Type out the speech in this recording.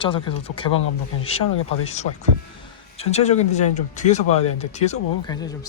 좌석에서도 개방감도 굉장히 시원하게 받으실 수가 있고요. 전체적인 디자인 좀 뒤에서 봐야 되는데 뒤에서 보면 굉장히 좀